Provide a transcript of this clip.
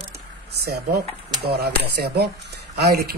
C'est bon، الدور هكذا c'est bon. هاي لك.